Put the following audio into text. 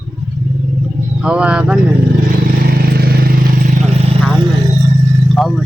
เขาว่ามันนั่น ถามมัน เขา